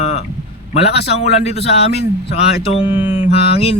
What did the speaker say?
Malakas ang ulan dito sa amin, saka itong hangin.